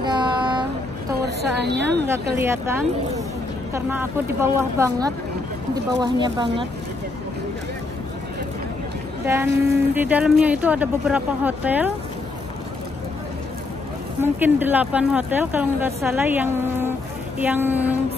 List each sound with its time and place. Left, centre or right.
0.0 s child singing: centre
1.2 s a woman's voice: right
2.0 s speech: centre
9.2 s a woman's voice: centre
14.2 s a woman's voice: centre